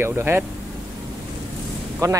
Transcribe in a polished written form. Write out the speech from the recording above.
Được hết. Con này.